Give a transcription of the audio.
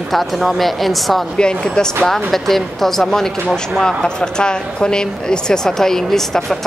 تحت نام انسان. بیاین که دست به هم بتیم تا زمانی که ما شما تفرقه کنیم، سیاست های انگلیس تفرقه.